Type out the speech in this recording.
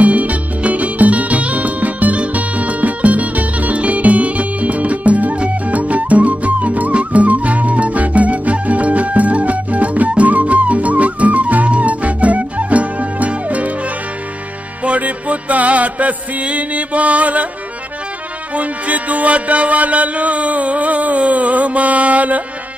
පොඩි පුතාට සීනි බෝල පුංචි දුවට වලලු මාල.